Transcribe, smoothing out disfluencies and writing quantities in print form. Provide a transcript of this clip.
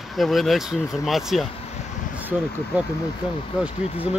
Evo jedna ekskluzivna informacija za sve one koji prate moj kanal. Kao što vidite iza mene.